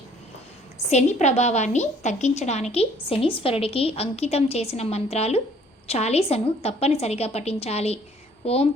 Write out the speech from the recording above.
శని ప్రభావాన్ని తగ్గించడానికి శనీశ్వరుడికి అంకితం చేసిన మంత్రాలు చాలీసను తప్పనిసరిగా పఠించాలి. ఓం.